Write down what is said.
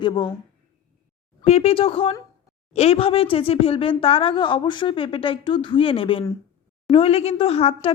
দেব। পেঁপে যখন এইভাবে চেঁচে ফেলবেন তার আগে অবশ্যই পেঁপেটা একটু ধুয়ে নেবেন, নইলে কিন্তু হাতটা।